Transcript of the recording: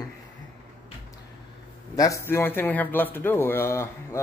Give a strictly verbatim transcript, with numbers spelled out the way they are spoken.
That's the only thing we have left to do. Uh,